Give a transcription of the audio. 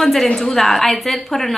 One didn't do that. I did put